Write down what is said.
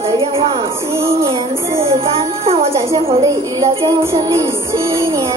的愿望。7年4班，看我展现活力，赢得最后胜利。7年。